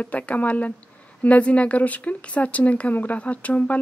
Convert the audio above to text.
እንጠቀማለን። እነዚህ ነገሮች ግን ኪሳችንን ከመጉዳታቸውም ባለፈ።